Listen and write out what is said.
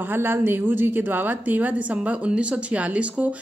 जवाहरलाल नेहरू जी के द्वारा 13 दिसंबर 1946 को।